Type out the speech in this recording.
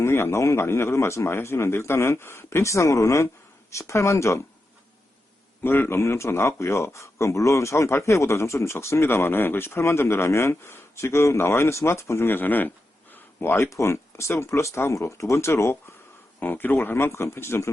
성능이 안 나오는 거 아니냐 그런 말씀 많이 하시는데, 일단은 벤치상으로는 18만 점을 넘는 점수가 나왔고요. 그건 물론 샤오미 발표회보다는 점수가 좀 적습니다만은 그 18만 점대라면 지금 나와 있는 스마트폰 중에서는 뭐 아이폰 7 플러스 다음으로 두 번째로 기록을 할 만큼 벤치 점수는